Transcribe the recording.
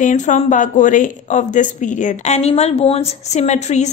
From Bagore of this period. Animal bones, cemeteries